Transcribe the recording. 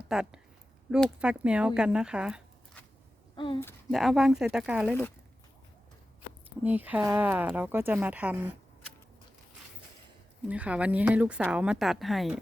ตัดลูกฟักแม้วกันนะคะ เดี๋ยวเอาวางใส่ตะกร้าเลยลูก นี่ค่ะ เราก็จะมาทำนี่ค่ะ วันนี้ให้ลูกสาวมาตัดให้